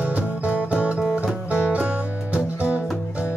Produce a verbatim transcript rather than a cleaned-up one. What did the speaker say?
(no speech)